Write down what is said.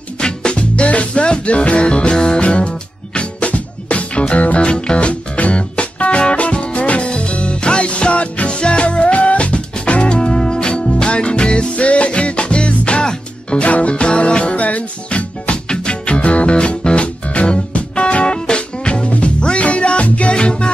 In self-defense. I shot the sheriff, and they say it is a capital offense. Freedom came.